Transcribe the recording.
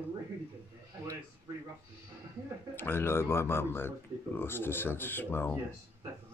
And like my mum had lost her sense of smell. Yes, definitely.